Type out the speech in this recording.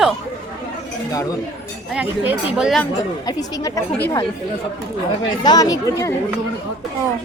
দারুণ। আমি আগে খেয়েছি বললাম তো। আর ফিশ ফিঙ্গারটা খুবই ভালো। দাও, আমি একটু নিয়ে ও।